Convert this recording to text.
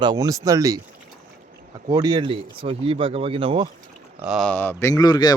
ಹುಣಸ್ನಳ್ಳಿ, Kodihalli, so ಈ ಭಾಗವಾಗಿ ನಾವು ಬೆಂಗಳೂರಿಗೆ.